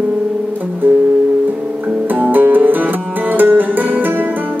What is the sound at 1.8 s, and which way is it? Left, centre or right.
Music, right.